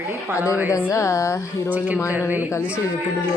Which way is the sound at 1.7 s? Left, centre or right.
Right.